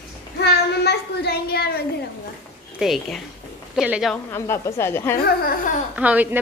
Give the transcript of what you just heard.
हाँ, मम्मा स्कूल जाएंगे और मैं घर आऊंगा। ठीक है, तो चले जाओ, हम वापस आ जाए, है ना? हम इतने।